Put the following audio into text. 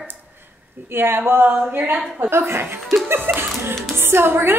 Yeah, well, you're gonna have to put. Okay. So we're gonna